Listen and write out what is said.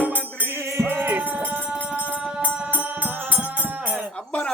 మంత్రి. అబ్బా.